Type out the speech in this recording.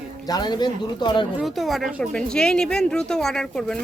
যারা নেবেন দ্রুত অর্ডার করবেন। দ্রুত অর্ডার করবেন, যেই নেবেন দ্রুত অর্ডার করবেন।